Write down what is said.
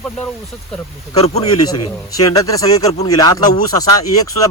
पडल्यावर ऊसच करपली सगळी. करपून गेली सगळी, शेंडा तरी सगळे करपून गेले. आतला ऊस असा एक सुद्धा.